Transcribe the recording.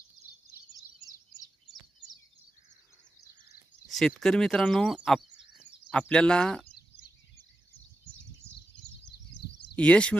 शेतकरी मित्रांनो, आपल्याला यश.